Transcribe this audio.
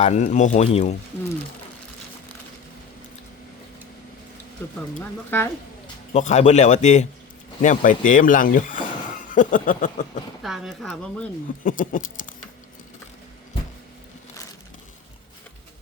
านโมโหหิว อืม คือประมาณบ่ขาย บ่ขายเบิดแล้ววะติแนมไปเต็มลังอยู่ ตาแม่ค้าบ่มึน